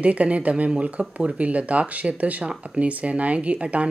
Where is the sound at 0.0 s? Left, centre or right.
Right.